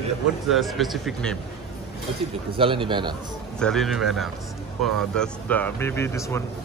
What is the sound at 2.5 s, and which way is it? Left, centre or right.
Speech, centre.